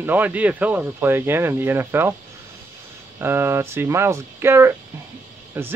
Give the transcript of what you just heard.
No idea if he'll ever play again in the NFL. Let's see, Myles Garrett.